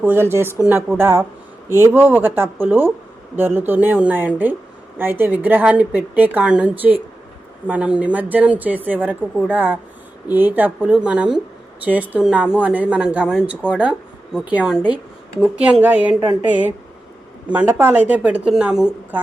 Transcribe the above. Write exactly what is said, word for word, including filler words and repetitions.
పూజలు చేసుకున్నా కూడా ఏవో ఒక తప్పులు దొర్లుతూనే ఉన్నాయండి. అయితే విగ్రహాన్ని పెట్టే కాడ నుంచి మనం నిమజ్జనం చేసే వరకు కూడా ఏ తప్పులు మనం చేస్తున్నాము అనేది మనం గమనించుకోవడం ముఖ్యమండి. ముఖ్యంగా ఏంటంటే మండపాలు అయితే పెడుతున్నాము.